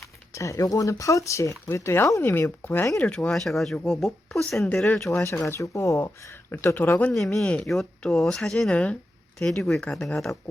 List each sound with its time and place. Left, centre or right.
0.3 s speech: left
3.0 s speech: centre
4.7 s speech: centre
5.2 s speech: left
7.1 s speech: centre
7.4 s speech: centre